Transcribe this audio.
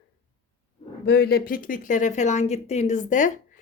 Böyle pikniklere falan gittiğinizde.